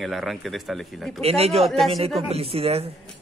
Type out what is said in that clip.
El arranque de esta legislatura. En ello también hay complicidad.